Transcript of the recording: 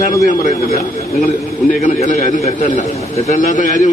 ഞാൻ പറയത്തില്ല. നിങ്ങൾ ഉന്നയിക്കുന്ന ചില കാര്യം തെറ്റല്ല, തെറ്റല്ലാത്ത കാര്യം.